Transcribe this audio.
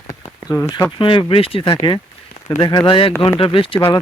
তো সবসময় বৃষ্টি থাকে, তো দেখা যায় 1 ঘন্টা বৃষ্টি ভালো।